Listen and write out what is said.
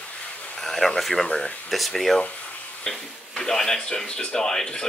I don't know if you remember this video. The guy next to him's just died, so.